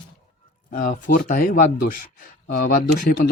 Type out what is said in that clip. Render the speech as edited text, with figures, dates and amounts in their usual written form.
Fourth आहे वातदोष. वातदोष हे पण.